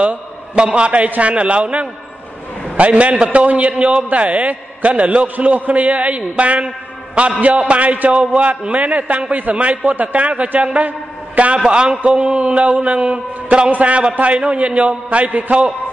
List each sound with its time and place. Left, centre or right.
0.6 s a man's voice: right
10.9 s a sound: right
11.6 s a man's voice: right